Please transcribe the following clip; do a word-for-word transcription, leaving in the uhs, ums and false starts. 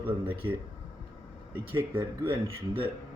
Kekler güven içinde.